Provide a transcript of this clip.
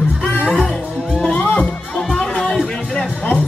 หมอเบาๆหน่อย เรียกของ